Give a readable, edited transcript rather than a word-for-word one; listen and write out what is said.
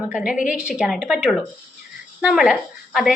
നമുക്കതിനെ നിരീക്ഷിക്കാനായിട്ട് പറ്റുള്ളൂ. നമ്മൾ അതിനെ